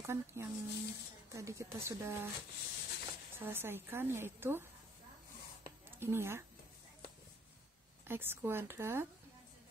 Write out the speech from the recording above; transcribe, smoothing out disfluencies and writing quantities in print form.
Kan yang tadi kita sudah selesaikan, yaitu ini ya, x kuadrat.